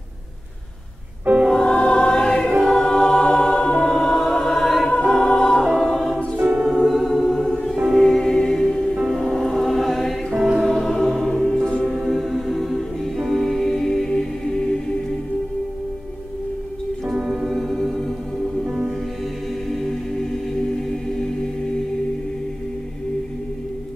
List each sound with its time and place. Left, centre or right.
1.2 s music: right
1.6 s music: centre
2.6 s choir: centre
3.7 s music: centre
6.3 s music: right
6.9 s choir: centre
7.7 s music: centre
8.0 s music: centre
11.8 s music: centre
17.1 s music: centre
17.6 s music: centre
19.7 s music: centre